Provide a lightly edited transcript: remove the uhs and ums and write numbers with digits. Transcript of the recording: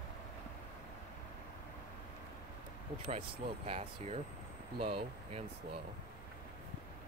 We'll try slow pass here. Low and slow.